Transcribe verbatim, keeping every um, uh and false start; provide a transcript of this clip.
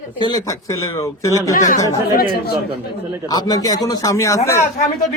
ছেলে থাক, ছেলের ছেলে কেউ দেখায় না। ছেলেকে দরকার নেই, ছেলেকে। আপনার কি এখনো স্বামী আছে? স্বামী তো।